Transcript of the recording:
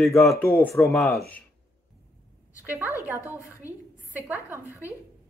Les gâteaux au fromage. Je préfère les gâteaux aux fruits. C'est quoi comme fruits?